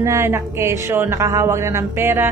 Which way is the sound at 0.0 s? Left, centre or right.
Right.